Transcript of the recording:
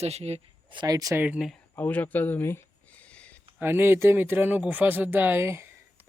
तसे साईड साईडने पाहू शकता तुम्ही. आणि इथे मित्रांनो गुफासुद्धा आहे.